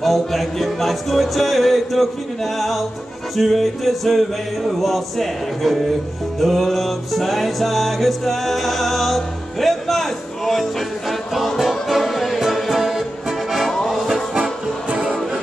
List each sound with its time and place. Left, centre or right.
0.0 s music: centre
14.3 s music: right